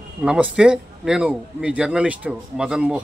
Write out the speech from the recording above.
నమస్తే, నేను మీ జర్నలిస్ట్ మదన్ మోహన్.